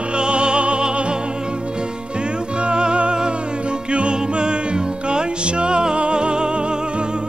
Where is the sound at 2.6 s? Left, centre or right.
Right.